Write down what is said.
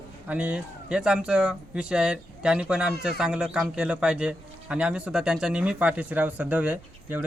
आणि हेच आमचं विषय आहे. त्यांनी पण आमचं चांगलं काम केलं पाहिजे आणि आम्हीसुद्धा त्यांच्या नेहमी पाठीशी राहू सदैव. एवढं.